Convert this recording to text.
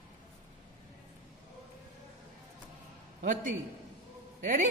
હતી. રેડી?